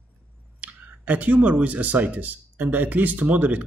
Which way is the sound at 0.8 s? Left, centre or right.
Right.